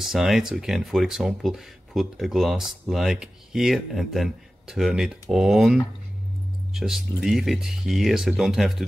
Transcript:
Side. So you can, for example, put a glass like here and then turn it on. Just leave it here, so you don't have to